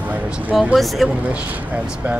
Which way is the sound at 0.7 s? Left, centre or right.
Centre.